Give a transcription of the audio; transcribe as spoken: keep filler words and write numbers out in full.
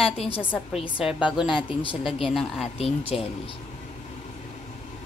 Natin siya sa freezer bago natin siya lagyan ng ating jelly.